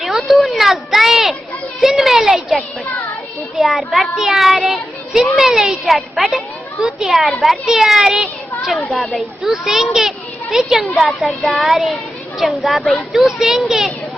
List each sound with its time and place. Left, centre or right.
0.0 s a sound: centre
1.8 s a child's voice: centre
10.8 s a child's voice: centre